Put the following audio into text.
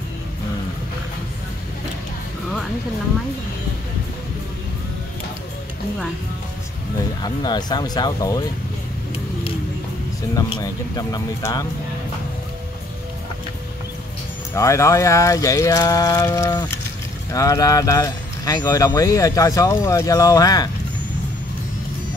Ừ. Ủa, ảnh sinh năm mấy? Anh Hoàng. Thì ảnh là 66 tuổi. Sinh năm 1958. Rồi thôi vậy hai người đồng ý cho số Zalo ha.